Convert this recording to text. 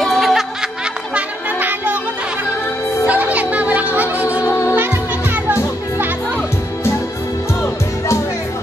Parang natalo ako na. Sabi niya, nagmamalaki ko. Parang natalo ako bigla.